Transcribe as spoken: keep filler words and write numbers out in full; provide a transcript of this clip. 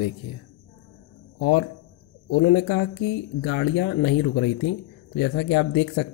देखिए, और उन्होंने कहा कि गाड़ियाँ नहीं रुक रही थी। तो जैसा कि आप देख सकते।